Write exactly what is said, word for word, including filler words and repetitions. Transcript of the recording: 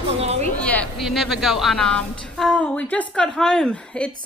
Yeah, you never go unarmed. Oh, we've just got home. It's